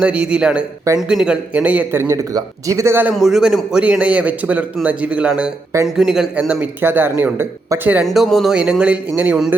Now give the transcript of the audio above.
രീതിയിലാണ് പെൻഗ്വിനുകൾ ഇണയെ തിരഞ്ഞെടുക്കുക. ജീവിതകാലം മുഴുവനും ഒരു ഇണയെ വെച്ചു പുലർത്തുന്ന ജീവികളാണ് പെൻഗ്വിനുകൾ എന്ന മിഥ്യാധാരണയുണ്ട്. പക്ഷേ രണ്ടോ മൂന്നോ ഇനങ്ങളിൽ ഇങ്ങനെയുണ്ട്.